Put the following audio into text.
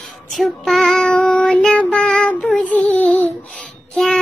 छुपाओ न बाबूजी क्या।